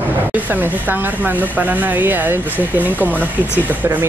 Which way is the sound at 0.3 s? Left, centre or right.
Right.